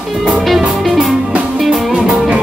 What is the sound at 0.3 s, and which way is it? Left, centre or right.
Music, centre.